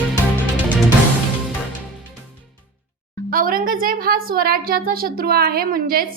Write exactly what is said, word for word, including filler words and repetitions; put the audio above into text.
औरंगजेब हा स्वराज्याचा शत्रू आहे, म्हणजेच.